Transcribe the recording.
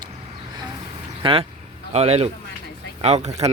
ฮะ เอาอะไรลูก เอาข